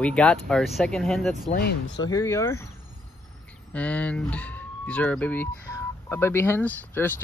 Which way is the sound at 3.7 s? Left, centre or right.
Centre.